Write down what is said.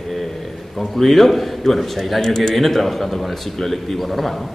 concluido, y bueno, ya el año que viene trabajando con el ciclo lectivo normal, ¿no?